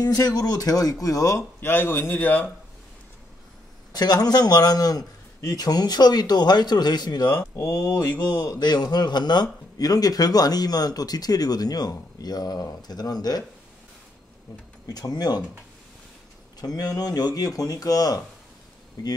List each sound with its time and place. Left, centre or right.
0.0 s speech: left
1.6 s a man's voice: left
3.9 s a man's voice: left
14.9 s a man's voice: left
16.6 s speech: left